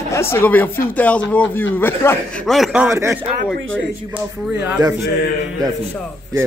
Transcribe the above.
That shit gonna be a few thousand more views, right over there. I appreciate you both for real. I appreciate it, man. Definitely. Sure. Yeah.